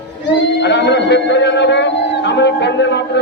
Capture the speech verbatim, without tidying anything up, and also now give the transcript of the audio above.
আর আমরা শ্রদ্ধা জানাবো সাময়িক বন্দে মাতরম।